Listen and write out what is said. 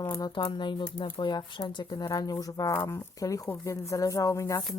Monotonne i nudne, bo ja wszędzie generalnie używałam kielichów, więc zależało mi na tym,